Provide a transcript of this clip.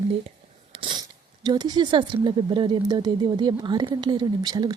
జ్యోతిష శాస్త్రంలో ఫిబ్రవరి 8వ తేదీ ఉదయం 6:20.